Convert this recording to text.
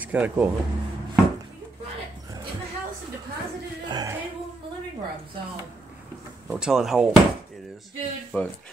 It's kind of cool, huh? You brought it in the house and deposited it on the table in the living room, so. No telling how old it is. Dude. But.